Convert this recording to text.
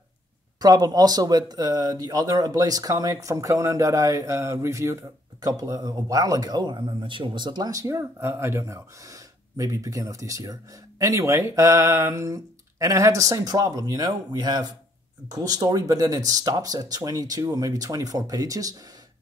Problem also with the other Ablaze comic from Conan that I reviewed a while ago. I'm not sure, was it last year? I don't know. Maybe beginning of this year. Anyway, and I had the same problem, you know. We have a cool story, but then it stops at 22 or maybe 24 pages.